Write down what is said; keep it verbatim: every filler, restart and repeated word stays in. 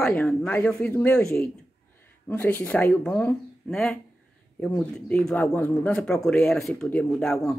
Olhando, mas eu fiz do meu jeito. Não sei se saiu bom, né? Eu mudei algumas mudanças, procurei ela se podia mudar alguma.